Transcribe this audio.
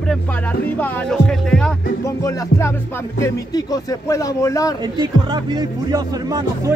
Para arriba a los GTA, pongo las claves para que mi tico se pueda volar. El tico rápido y furioso, hermano.